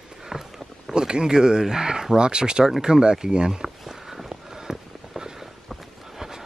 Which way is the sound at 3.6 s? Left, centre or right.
Centre.